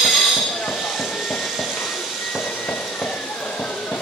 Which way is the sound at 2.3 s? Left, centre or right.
Centre.